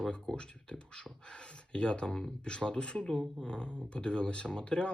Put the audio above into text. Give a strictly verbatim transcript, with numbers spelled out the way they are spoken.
Коштів. Типу, що я там пішла до суду, е, подивилася матеріали.